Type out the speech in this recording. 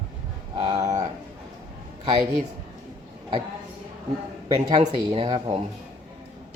ใครที่ เป็นช่างสีนะครับผม